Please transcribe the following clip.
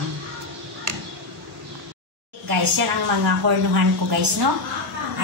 Guys, yan ang mga hornuhan ko guys, no?